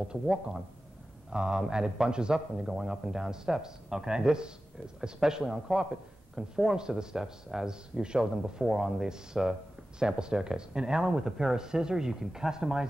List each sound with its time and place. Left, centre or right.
0.1 s speech: centre
2.3 s speech: centre